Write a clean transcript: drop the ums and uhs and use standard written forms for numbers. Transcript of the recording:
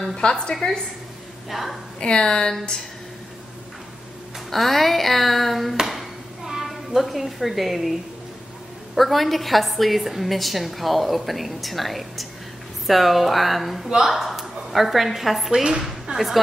Pot stickers. Yeah. And I am looking for Davey. We're going to Kesley's mission call opening tonight. So, what? Our friend Kesley is going.